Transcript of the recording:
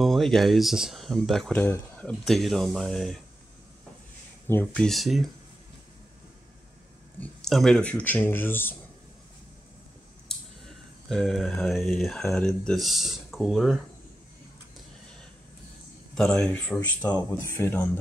Oh, hey guys, I'm back with an update on my new PC. I made a few changes. I added this cooler that I first thought would fit on.